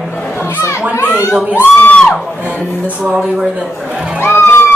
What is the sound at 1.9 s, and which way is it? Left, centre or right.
Speech, left.